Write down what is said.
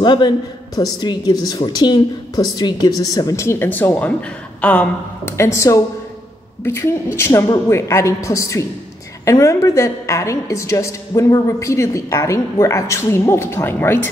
11, plus 3 gives us 14, plus 3 gives us 17, and so on. And so between each number, we're adding plus 3. And remember that adding is just when we're repeatedly adding, we're actually multiplying, right?